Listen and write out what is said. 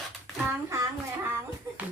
หางหางเลยหาง